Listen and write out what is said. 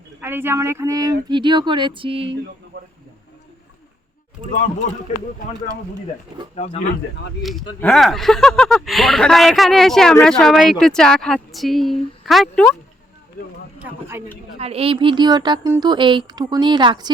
আর এই যে আমরা এখানে ভিডিও করেছি। হ্যাঁ। আর এখানে এসে আমরা সবাই একটু চা খাচ্ছি, খা একটু। আর এই ভিডিওটা কিন্তু এইটুকুনি রাখছি।